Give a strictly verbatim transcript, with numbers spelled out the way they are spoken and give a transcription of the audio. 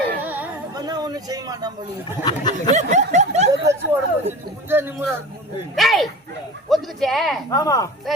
இவன் ஒண்ணும் செய்ய மாட்டான் போல. இதை வச்சு உடம்பு வச்சுட்டு குஞ்சா நிமிரா இருக்கும். டேய், ஒத்துக்குச்சே. ஆமா.